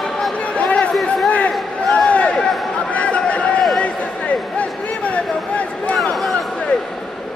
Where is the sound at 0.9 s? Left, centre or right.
Centre.